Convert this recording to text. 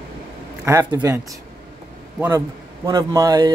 I have to vent. One of my